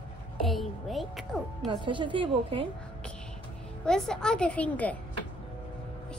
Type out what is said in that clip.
Here we go. Now touch the table, okay? Okay. Where's the other finger?